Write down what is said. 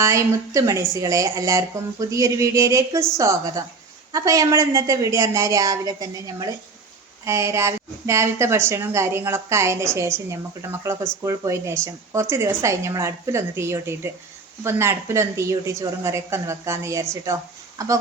Hi മുത്തുമണിസുകളെ, എല്ലാവർക്കും പുതിയൊരു വീഡിയോയിലേക്ക് സ്വാഗതം. അപ്പോൾ നമ്മൾ ഇന്നത്തെ വീഡിയോ പറഞ്ഞാൽ രാവിലെ തന്നെ നമ്മൾ രാവിലത്തെ ഭക്ഷണവും കാര്യങ്ങളൊക്കെ ആയതിന്റെ ശേഷം നമുക്ക് മക്കളൊക്കെ സ്കൂളിൽ പോയതിന് ശേഷം കുറച്ച് ദിവസമായി നമ്മൾ അടുപ്പിലൊന്ന് തീ കൂട്ടിയിട്ട്, അപ്പോൾ ഒന്ന് അടുപ്പിലൊന്ന് തീ കൂട്ടി ചോറും കറിയൊക്കെ ഒന്ന് വെക്കാമെന്ന് വിചാരിച്ചിട്ടോ. അപ്പോൾ.